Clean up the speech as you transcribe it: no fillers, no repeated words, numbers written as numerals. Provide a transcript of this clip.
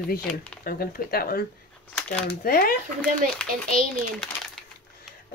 Vision. I'm going to put that one just down there. Because I'm an alien.